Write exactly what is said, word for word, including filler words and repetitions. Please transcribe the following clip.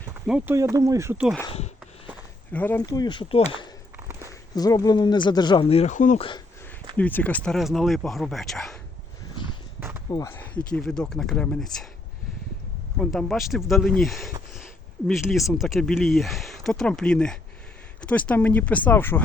Ну, то я думаю, що то гарантую, що то зроблено не за державний рахунок. Дивіться, яка старезна липа грубеча. От, який видок на Кременець. Вон там, бачите, вдалині між лісом таке біліє. То трампліни. Хтось там мені писав, що